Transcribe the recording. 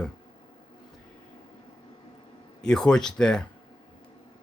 І хочете.